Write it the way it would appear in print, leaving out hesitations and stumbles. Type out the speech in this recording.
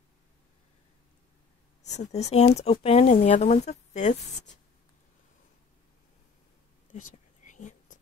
So this hand's open and the other one's a fist. There's her other hand.